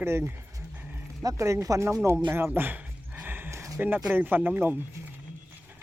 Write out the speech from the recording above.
เลง นักเลงฟันน้ำนมนะครับ เป็นนักเลงฟันน้ำนม